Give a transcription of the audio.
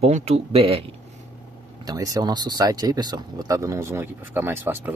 Então esse é o nosso site aí, pessoal. Vou estar dando um zoom aqui para ficar mais fácil para